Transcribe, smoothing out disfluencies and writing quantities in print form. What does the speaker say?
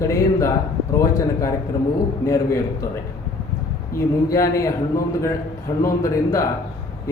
ಕಡೆಯಿಂದ ಪ್ರವಚನ ಕಾರ್ಯಕ್ರಮವು ನೆರವೇರುತ್ತದೆ. ಈ ಮುಂಜಾನೆ 11ರಿಂದ.